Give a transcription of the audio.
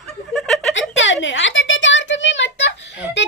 आता नाही, आता त्याच्यावर तुम्ही म्हणतो.